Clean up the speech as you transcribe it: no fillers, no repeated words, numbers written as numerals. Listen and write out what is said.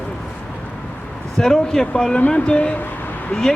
Serokê Parlamentoyê.